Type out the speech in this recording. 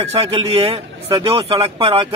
रक्षा के लिए सदैव सड़क पर आकर।